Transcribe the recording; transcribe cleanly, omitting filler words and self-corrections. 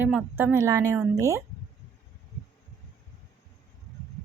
మొత్తం ఇలానే ఉంది.